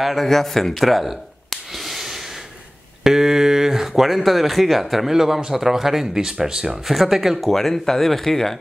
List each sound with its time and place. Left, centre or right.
0.0 s a sound: centre
3.0 s speech: centre
6.9 s speech: centre